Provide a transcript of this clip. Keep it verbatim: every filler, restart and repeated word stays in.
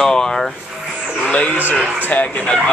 Are laser tagging it.